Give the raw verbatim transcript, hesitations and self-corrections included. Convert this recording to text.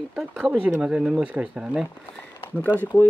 たかもしれませんね、もしかしたらね。昔こういう